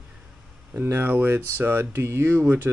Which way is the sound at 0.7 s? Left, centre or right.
Right.